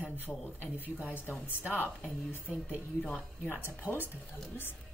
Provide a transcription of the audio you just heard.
Tenfold. And if you guys don't stop and you think that you're not supposed to lose,